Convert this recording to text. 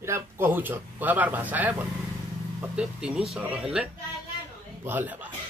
ଇଟା କହୁଛନ୍, କହେବାର୍ ଭାଷା ଏ ବଲ। ଅତଏବ 300 ରହେଲେ ଭଲ୍ ହେବା।